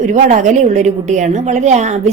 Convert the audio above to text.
ഒരുപാട് അകലെയുള്ളൊരു കുട്ടിയാണ്. വളരെ.